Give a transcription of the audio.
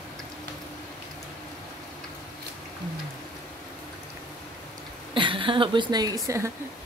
Ubos na yung isa.